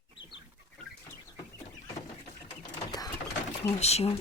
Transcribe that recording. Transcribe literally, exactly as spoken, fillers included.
Так, в общем,